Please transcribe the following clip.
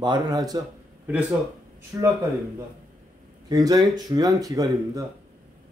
말을 하죠. 그래서 출납관입니다. 굉장히 중요한 기관입니다.